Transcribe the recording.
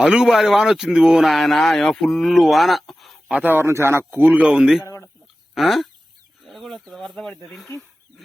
అలుగుబారి వాన వచ్చింది. ఓ నాయన, ఏమో ఫుల్ వాన, వాతావరణం చాలా కూల్ గా ఉంది. వరద పడుతుంది దీనికి.